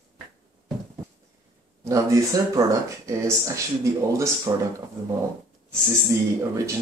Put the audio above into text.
Now the third product is actually the oldest product of them all. This is the